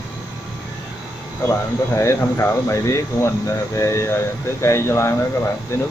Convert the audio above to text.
Các bạn có thể tham khảo bài viết của mình về tưới cây cho lan đó các bạn, tưới nước.